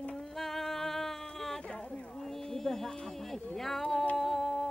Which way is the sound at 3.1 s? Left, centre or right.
Centre.